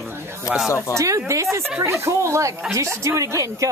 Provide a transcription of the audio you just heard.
Wow. A cell phone. Dude, this is pretty cool. Look, you should do it again. Go.